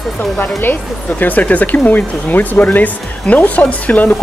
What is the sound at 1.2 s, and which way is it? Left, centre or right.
Speech, left.